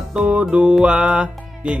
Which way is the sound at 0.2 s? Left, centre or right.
Right.